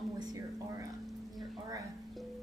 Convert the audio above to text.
With your aura. Your aura.